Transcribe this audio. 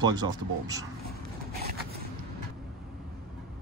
Plugs off the bulbs.